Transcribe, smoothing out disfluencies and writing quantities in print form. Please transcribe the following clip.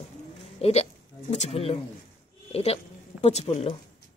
এইটা পচে পড়লো, এটা পচে পড়লো।